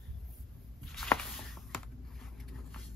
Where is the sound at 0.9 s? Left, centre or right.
Centre.